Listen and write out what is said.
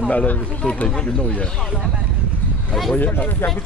Ale tutaj pilnuję. Albo.